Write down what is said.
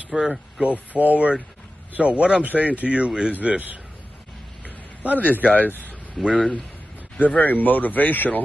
Go forward. So what I'm saying to you is this. A lot of these guys, women, they're very motivational.